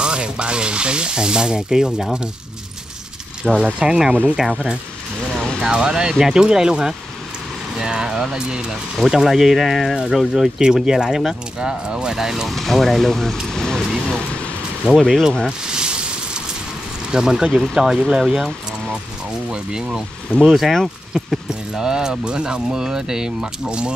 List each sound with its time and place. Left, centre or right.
0.0 s speech: centre
3.5 s speech: centre
8.9 s speech: centre
12.4 s speech: centre
13.5 s vehicle: centre
15.0 s speech: centre
15.4 s a sound: centre
17.1 s speech: centre
19.5 s speech: centre